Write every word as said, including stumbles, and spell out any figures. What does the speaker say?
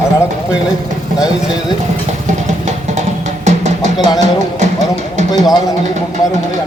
அதனால் குப்பைகளை தயவு செய்து மக்கள் அனைவரும் வரும் குப்பை வாகனங்களில் போக்குமாறு உங்களை.